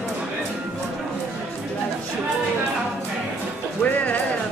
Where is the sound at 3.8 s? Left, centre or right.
Left.